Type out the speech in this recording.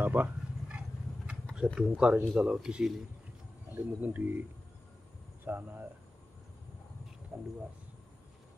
Apa? Bisa dongkar ini kalau di sini. Nanti mungkin di sana kan luas.